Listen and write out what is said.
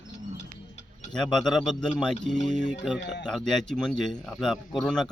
ह्या बाजाराबद्दल माहिती द्यायची म्हणजे आपला कोरोना.